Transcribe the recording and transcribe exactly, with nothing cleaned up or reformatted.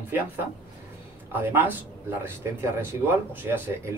Confianza. Además, la resistencia residual, o sea, el